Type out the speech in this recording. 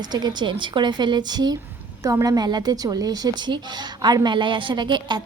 ড্রেসটাকে change করে ফেলেছি। তো আমরা মেলাতে চলে এসেছি। আর মেলায় আসার আগে।